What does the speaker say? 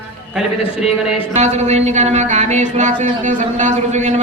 కల్పిత శ్రీ గణేశ్వరాసురసైనిక నమ కామేశ్వరాక్ష.